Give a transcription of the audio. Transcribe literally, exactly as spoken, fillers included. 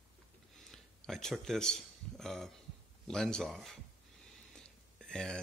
I took this uh, lens off and